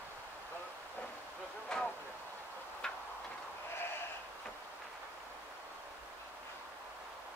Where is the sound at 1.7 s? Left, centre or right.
Centre.